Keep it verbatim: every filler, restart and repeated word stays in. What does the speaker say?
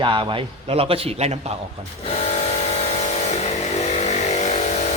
ยาไว้ แล้วเราก็ฉีดไล่น้ำเปล่าออกก่อน